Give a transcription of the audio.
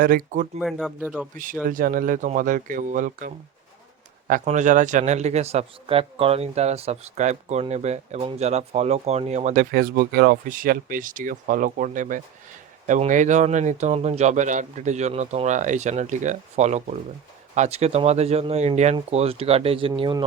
Recruitment update official চ্যানেলে তোমাদেরকে welcome. এখনও যারা চ্যানেলটিকে সাবস্ক্রাইব করেনি, তারা সাবস্ক্রাইব করে নেবে এবং যারা ফলো করেনি, আমাদের ফেসবুকের অফিসিয়াল পেজটিকে ফলো করে নেবে এবং এই ধরনের নিত্য নতুন জবের আপডেটের জন্য তোমরা এই চ্যানেলটিকে ফলো করবে। আজকে তোমাদের জন্য ইন্ডিয়ান কোস্ট গার্ডে যে নিউ